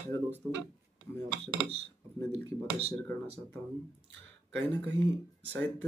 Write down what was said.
Hello दोस्तों, मैं आपसे कुछ अपने दिल की बातें शेयर करना चाहता हूँ। कहीं ना कहीं शायद।